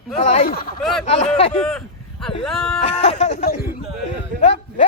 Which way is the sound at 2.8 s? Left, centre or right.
Left.